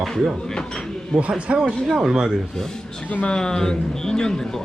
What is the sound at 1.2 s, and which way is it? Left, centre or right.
Speech, right.